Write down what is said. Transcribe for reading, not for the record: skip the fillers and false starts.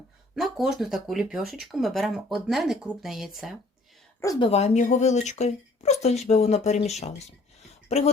На кожну таку ліпьошечку ми беремо одне некрупне яйце, розбиваємо його вилочкою, просто лиш би воно перемішалось.